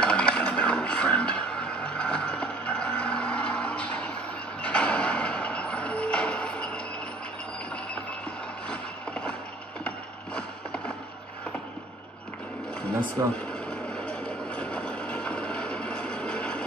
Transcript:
Honey found their old friend. Okay, let's go.